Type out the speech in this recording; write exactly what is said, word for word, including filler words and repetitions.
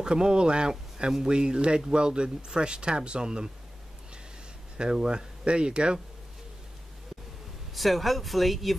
Them all out and we lead welded fresh tabs on them. So uh, there you go. So hopefully you've